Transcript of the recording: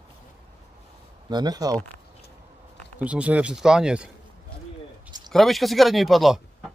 Nenechal. Jsem se musel někde předklánět. Krabička cigaret mi vypadla.